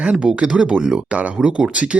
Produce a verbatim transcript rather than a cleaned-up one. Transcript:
রেহান বউকে ধরে বলল, তাড়াহুড়ো করছি কি?